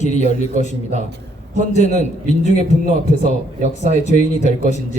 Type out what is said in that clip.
길이 열릴 것입니다. 헌재는 민중의 분노 앞에서 역사의 죄인이 될 것인지.